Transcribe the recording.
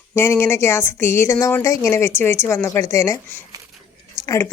ഞാനിങ്ങനെ ഗ്യാസ് തീരുന്നതുകൊണ്ട് ഇങ്ങനെ വെച്ച് വെച്ച് വന്നപ്പോഴത്തേന്. അടുപ്പിൽ.